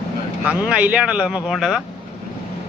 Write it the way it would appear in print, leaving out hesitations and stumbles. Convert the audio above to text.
അങ്ങ് അതിലാണല്ലോ നമ്മ പോകേണ്ടതാ.